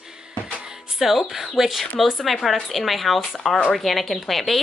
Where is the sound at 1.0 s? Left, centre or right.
Centre.